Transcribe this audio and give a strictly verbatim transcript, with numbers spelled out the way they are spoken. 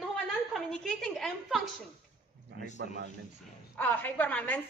هو non communicating and functioning. هيكبر مع ال menses. آه، هيكبر مع ال menses.